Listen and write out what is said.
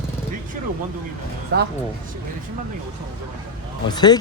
1kg 5만 동이면 싸? 어. 왜냐면 10만 동이 5,500원이잖아. 세.